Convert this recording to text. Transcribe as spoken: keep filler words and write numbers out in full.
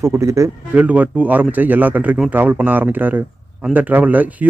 கூட்டிக்கிட்டு world war two ஆரம்பிச்ச எல்லா கண்ட்ரிக்கும் டிராவல் பண்ண ஆரம்பிக்கிறாரு. அந்த டிராவலில்.